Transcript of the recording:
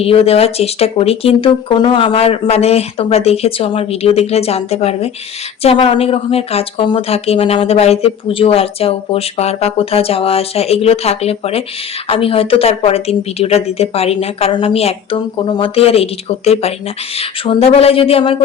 Video দেওয়ার চেষ্টা করি, কিন্তু কোনো আমার মানে তোমরা দেখেছো, আমার ভিডিও দেখলে জানতে পারবে যে আমার অনেক রকমের কাজকর্ম থাকে, মানে আমাদের বাড়িতে পুজো আর্চা, উপোস বার বা কোথাও যাওয়া আসা এগুলো থাকলে পরে আমি হয়তো তার পরের দিন ভিডিওটা দিতে পারি না, কারণ আমি একদম কোনো মতেই আর এডিট করতেই পারি না। সন্ধ্যাবেলায় যদি আমার